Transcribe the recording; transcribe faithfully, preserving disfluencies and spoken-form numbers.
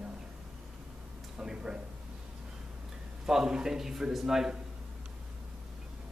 Let me pray. Father, we thank you for this night.